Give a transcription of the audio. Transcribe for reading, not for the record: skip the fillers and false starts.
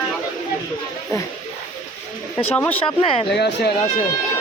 সমস্যা আপনার? আছে।